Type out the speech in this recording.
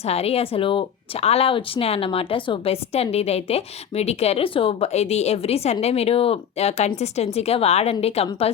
Sorry అసలు చాలా వచ్చినాయి అన్నమాట. సో బెస్ట్ అండి ఇదైతే మెడికేర్. సో ఇది ఎవ్రీ సండే మీరు కన్సిస్టెన్సీగా వాడండి.